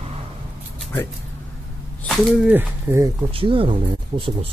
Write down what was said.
はい。それで、こっち側のね、コスモス。